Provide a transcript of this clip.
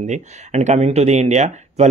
And coming to the India, 12.